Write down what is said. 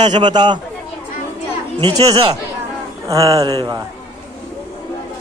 છે બતાવો, નીચે છે. અરે વાહ.